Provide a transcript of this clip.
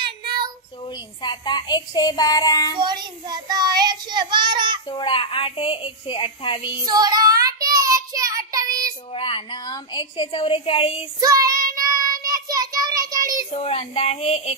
9. 16 साता 112. 16 साता 112. 16 आठे 128. 16 आठे 128. 16 नम 144. 16 नम 144. 16 दहे.